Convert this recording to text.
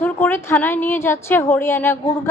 করে থানায় নিয়ে যাচ্ছে হরিয়ানা।